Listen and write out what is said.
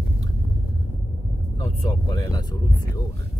Non so qual è la soluzione.